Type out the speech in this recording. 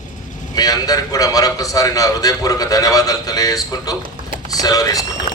మీ అందరికి కూడా మరొకసారి నా హృదయపూర్వక ధన్యవాదాలు తెలియజేసుకుంటూ సెలవు తీసుకుంటున్నాను.